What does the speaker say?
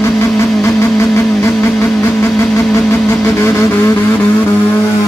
(no speech)